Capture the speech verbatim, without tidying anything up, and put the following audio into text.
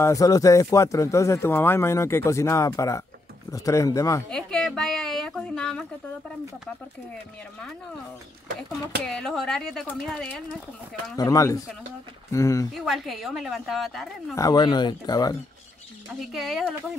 Solo ustedes cuatro, entonces tu mamá imagino que cocinaba para los tres demás. Es que vaya, ella cocinaba más que todo para mi papá porque mi hermano, es como que los horarios de comida de él no es como que van a ser normales que nosotros. Uh-huh. Igual que yo me levantaba tarde, no. Ah, bueno, cabal. Así que ella solo cocinaba.